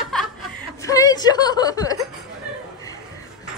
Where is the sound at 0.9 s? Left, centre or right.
Centre.